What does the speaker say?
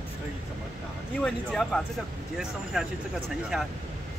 可以怎么打？因为你只要把这个骨节松下去，这个沉下。